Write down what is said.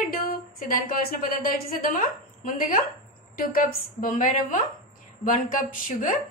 Laddu. So దానికి కావాల్సిన పదార్థాలు చూసేద్దామా? ముందుగా 2 కప్స్ బొంబాయి రవ్వ, 1 కప్ షుగర్.